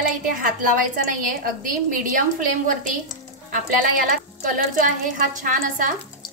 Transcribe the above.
इथे हात लावायचा नाहीये, अगदी मीडियम फ्लेमवरती आपल्याला याला कलर जो आहे हा छान असा.